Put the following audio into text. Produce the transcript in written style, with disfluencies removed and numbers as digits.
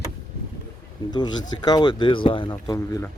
Дуже цікавий дизайн автомобіля.